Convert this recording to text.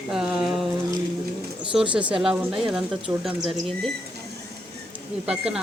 Sources ఎలా ఉన్నాయి అదంతా చూడడం జరిగింది. ఈ పక్కన.